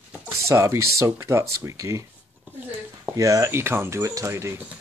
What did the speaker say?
Sabi soaked that squeaky. Is it? Yeah, he can't do it tidy.